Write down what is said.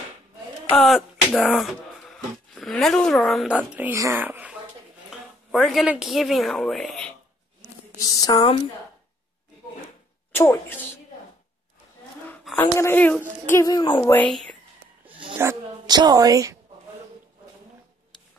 At the middle room that we have. We're gonna giving away some toys. I'm gonna be giving away the toy.